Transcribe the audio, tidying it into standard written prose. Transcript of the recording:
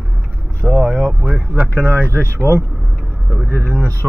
So I hope we recognise this one that we did in the summer.